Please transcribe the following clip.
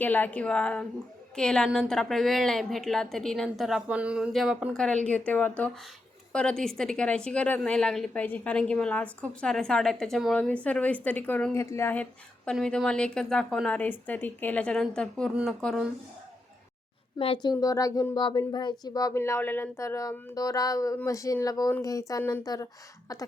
केला किंवा केल्यानंतर आपला वेळ नाही भेटला तरी नंतर आपण जेव्हा पण करायला घेऊ तेव्हा तो परत इस्त्री करायची गरज नाही लागली पाहिजे. कारण की मला आज खूप साऱ्या साड्या आहेत, त्याच्यामुळं मी सर्व इस्त्री करून घेतल्या आहेत. पण मी तुम्हाला एकच दाखवणार आहे इस्त्री केल्याच्यानंतर पूर्ण करून. मॅचिंग दोरा घेऊन बॉबिन भरायची. बॉबिन लावल्यानंतर दोरा मशीनला वळून घ्यायचा. नंतर आता.